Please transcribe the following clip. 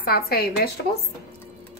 Sauteed vegetables.